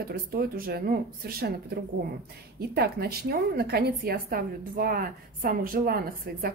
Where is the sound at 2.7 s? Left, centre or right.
Right.